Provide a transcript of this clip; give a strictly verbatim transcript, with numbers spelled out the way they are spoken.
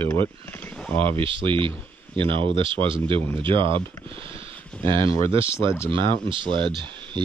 To it. Obviously, you know, this wasn't doing the job. And where this sled's a mountain sled, you